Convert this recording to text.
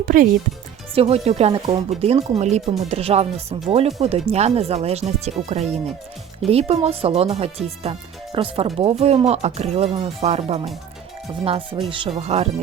Привіт! Сьогодні у пряниковому будинку ми ліпимо державну символіку до Дня Незалежності України. Ліпимо з солоного тіста, розфарбовуємо акриловими фарбами. В нас вийшов гарний